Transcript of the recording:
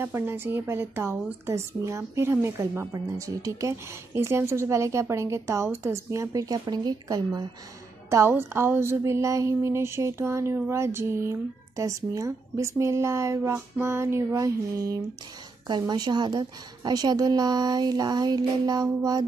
पढ़ना चाहिए पहले ताउज़, तस्मिया, फिर हमें कलमा पढ़ना चाहिए, ठीक है। इसलिए हम सबसे पहले क्या पढ़ेंगे? ताउज़, तस्मिया, फिर क्या पढ़ेंगे? कलमा। ताउज़, आउज़ु बिल्लाहि मिनश शैतानिर रजीम। तस्मिया, बिस्मिल्लाहिर्रहमानिर्रहीम। कलमा शहादत, अशहदु अल्ला इलाहा इल्लल्लाहु।